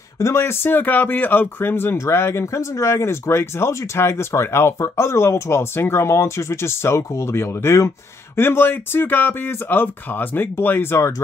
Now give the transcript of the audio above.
We then play a single copy of Crimson Dragon. Crimson Dragon is great because it helps you tag this card out for other level 12 Synchro monsters, which is so cool to be able to do. We then play 2 copies of Cosmic Blazar.